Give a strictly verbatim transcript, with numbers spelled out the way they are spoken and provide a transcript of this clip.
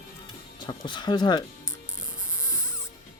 자꾸 살살.